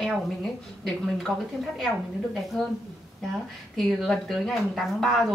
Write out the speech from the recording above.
Eo của mình ấy, để mình có cái thêm thắt eo của mình nó được đẹp hơn. Đó, thì gần tới ngày 8 tháng 3 rồi.